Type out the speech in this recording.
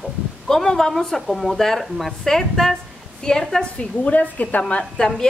Cómo vamos a acomodar macetas, ciertas figuras que también.